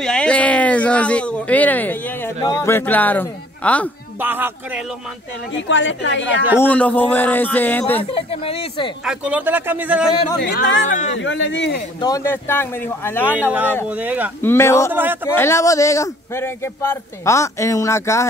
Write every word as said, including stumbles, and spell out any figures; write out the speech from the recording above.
Eso sí, míreme. Pues claro. ¿Ah? Vas a creer los manteles. ¿Y cuáles traía? Uno fosforescente. ¿Qué me dice? Al color de la camisa de la normita. Yo le dije, ¿dónde están? Me dijo, allá en la bodega. Me voy en la bodega. ¿Pero en qué parte? Ah, en una caja.